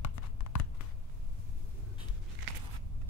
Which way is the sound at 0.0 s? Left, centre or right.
Left.